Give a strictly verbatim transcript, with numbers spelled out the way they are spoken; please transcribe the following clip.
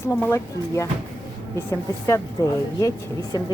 Молокія вісімдесят дев'ять, вісімдесят.